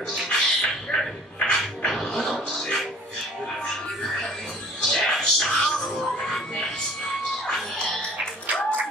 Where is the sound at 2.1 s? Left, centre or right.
Centre.